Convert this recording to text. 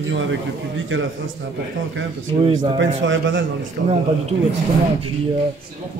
Avec le public à la fin, c'était important quand même, parce que c'était pas une soirée banale dans l'histoire. Non, pas du tout, exactement. Et puis,